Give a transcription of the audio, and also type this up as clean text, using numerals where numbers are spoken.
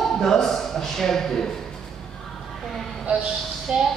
What does a chef do? A chef.